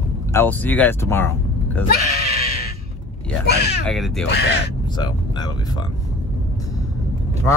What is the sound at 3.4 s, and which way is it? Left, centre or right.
Speech, left.